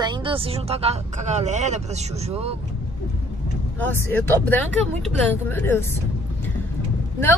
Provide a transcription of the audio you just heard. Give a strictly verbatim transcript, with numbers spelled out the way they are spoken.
Ainda se juntar com a galera pra assistir o jogo. Nossa, eu tô branca, muito branca, meu Deus. Não.